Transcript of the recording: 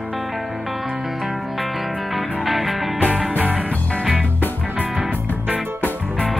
(no speech)